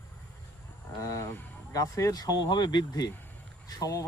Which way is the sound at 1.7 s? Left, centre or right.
Left.